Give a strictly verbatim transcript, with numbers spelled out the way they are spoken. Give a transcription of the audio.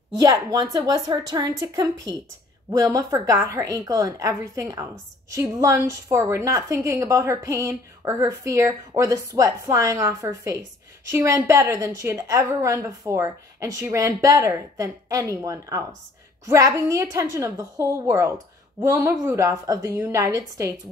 Yet once it was her turn to compete, Wilma forgot her ankle and everything else. She lunged forward, not thinking about her pain or her fear or the sweat flying off her face. She ran better than she had ever run before, and she ran better than anyone else. Grabbing the attention of the whole world, Wilma Rudolph of the United States.